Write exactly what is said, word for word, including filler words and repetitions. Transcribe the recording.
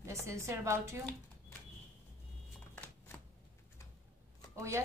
They're sincere about you. Oh yes.